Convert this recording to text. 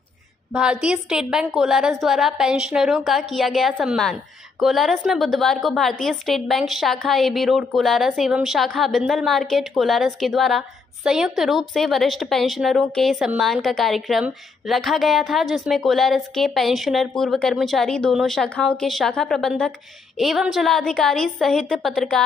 भारतीय state bank Kolaras द्वारा पेंशनरों का किया गया सम्मान। कोलारस में बुधवार को भारतीय स्टेट बैंक शाखा एबी रोड कोलारस एवं शाखा बिंदल मार्केट कोलारस के द्वारा संयुक्त रूप से वरिष्ठ पेंशनरों के सम्मान का कार्यक्रम रखा गया था, जिसमें कोलारस के पेंशनर, पूर्व कर्मचारी, दोनों शाखाओं के शाखा प्रबंधक एवं जिला अधिकारी सहित पत्रकार।